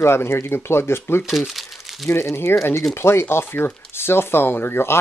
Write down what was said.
Drive in here, you can plug this Bluetooth unit in here and you can play off your cell phone or your